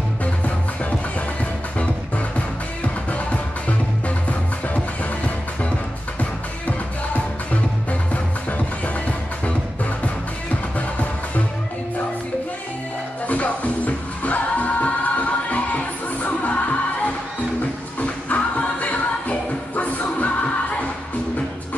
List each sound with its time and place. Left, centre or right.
1.4 s music: left
8.1 s music: left
13.3 s music: left